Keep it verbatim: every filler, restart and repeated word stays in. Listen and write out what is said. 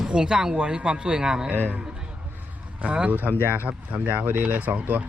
โครงสร้างวัวนี่ความสวยงามไหม เอออ่ะดูทำยาครับทำยาพอดีเลยสองตัว